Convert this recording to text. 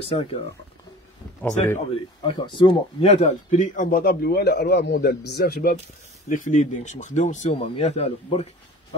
5 افريل. هكا سومه 100,000، prix imbattable ولا أروع، موديل بزاف شباب، لي فليدينغ مخدوم، سومه 100,000 برك.